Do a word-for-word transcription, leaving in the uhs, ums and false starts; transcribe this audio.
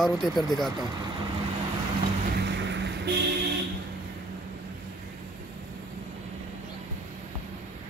होती है फिर दिखाता हूँ।